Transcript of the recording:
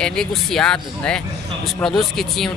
É negociado, né? Os produtos que tinham